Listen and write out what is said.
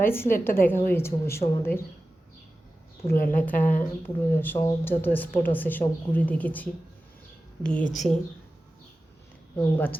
প্রায় সিলেটটা দেখা হয়েছে অবশ্য আমাদের, পুরো এলাকা, পুরো সব যত স্পট আছে সব ঘুরে দেখেছি, গিয়েছি এবং বাচ্চা।